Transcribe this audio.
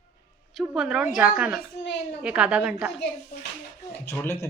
ಚುಪ್ ಒಂದು ರೌಂಡ್ ಜಾಕಾನ, ಏಕ್ ಆಧಾ ಗಂಟಾ. छोड़ लेते.